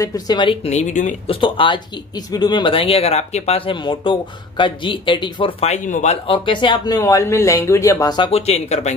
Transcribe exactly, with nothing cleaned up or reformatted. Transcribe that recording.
फिर से हमारी एक नई वीडियो में। दोस्तों आज की इस वीडियो में बताएंगे अगर आपके पास है मोटो का G eighty four five G mobile और कैसे आप अपने मोबाइल में लैंग्वेज या भाषा को चेंज कर पाएंगे।